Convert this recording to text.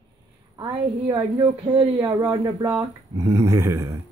I hear a new kitty around the block.